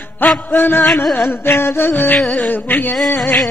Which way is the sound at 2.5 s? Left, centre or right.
Left.